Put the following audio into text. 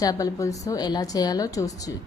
చేపల పులుసు ఎలా చేయాలో చూసి.